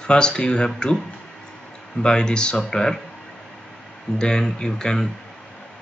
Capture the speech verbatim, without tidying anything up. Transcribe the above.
First you have to buy this software, then you can.